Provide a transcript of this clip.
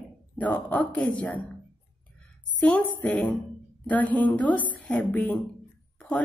The occasion. Since then, the Hindus have been